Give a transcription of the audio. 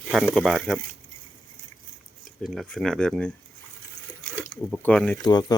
1,000 กว่าบาทครับ เป็นลักษณะแบบนี้ อุปกรณ์ในตัวก็